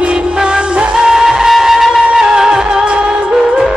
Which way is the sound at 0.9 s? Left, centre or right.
Centre.